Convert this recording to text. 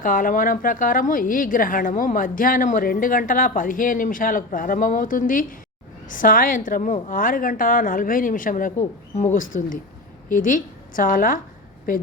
కాలమానం ప్రకారము ఈ గ్రహణము మధ్యాహ్నము 2 గంటల 15 నిమిషాలకు ప్రారంభమవుతుంది. సాయంత్రము 6 గంటల 40 నిమిషములకు ముగుస్తుంది. ఇది చాలా.